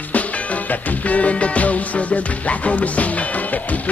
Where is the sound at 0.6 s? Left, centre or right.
Left.